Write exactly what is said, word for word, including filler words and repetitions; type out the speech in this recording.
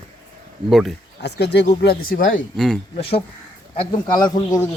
Body. আজকে যে গরুগুলা দিছি ভাই, হুম এগুলো সব একদম কালারফুল গরু।